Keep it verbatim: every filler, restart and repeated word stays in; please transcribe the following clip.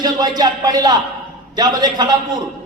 व्हायची आटपाडीला, त्यामध्ये खानापूर.